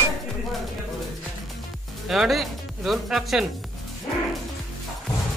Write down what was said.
Ready, roll, action.